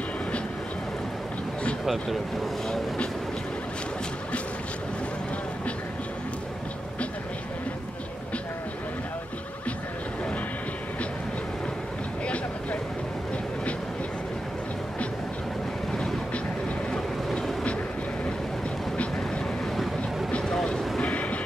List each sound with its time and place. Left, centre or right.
1.9 s speech: centre
15.9 s waves: centre
16.9 s vehicle: centre
18.9 s vehicle: centre
21.0 s vehicle: left